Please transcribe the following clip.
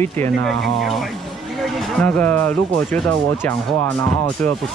一点啊，哈，那个如果觉得我讲话然后就不。